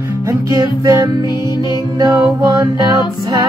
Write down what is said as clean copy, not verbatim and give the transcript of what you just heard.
And give them meaning no one else has.